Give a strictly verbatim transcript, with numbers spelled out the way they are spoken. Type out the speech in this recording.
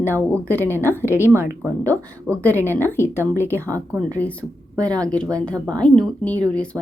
ನಾವು ಒಗ್ಗರಣೆನ ರೆಡಿ ಮಾಡಿಕೊಂಡು ಒಗ್ಗರಣೆನ ಈ ತಂಬಳಿಗೆ ಹಾಕ್ಕೊಂಡ್ರೆ ಸೂಪರ್ ಆಗಿರುವಂಥ ಬಾಯಿ ನೀರೂರಿಸುವ.